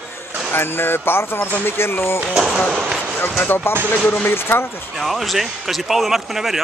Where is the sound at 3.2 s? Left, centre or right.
Left.